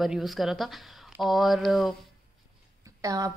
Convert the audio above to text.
Use करा था। और।